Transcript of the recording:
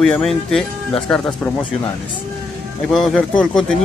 Obviamente las cartas promocionales. Ahí podemos ver todo el contenido.